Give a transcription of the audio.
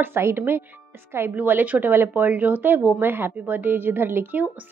और साइड में sky blue वाले छोटे वाले पर्ल जो होते हैं वो मैं हैप्पी बर्थडे जिधर लिखी हूँ उस।